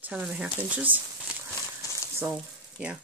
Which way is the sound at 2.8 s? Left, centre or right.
Right.